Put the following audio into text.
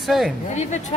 Same. Have you ever tried?